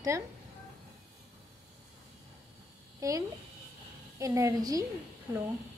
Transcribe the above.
And energy flow.